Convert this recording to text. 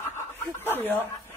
خويا.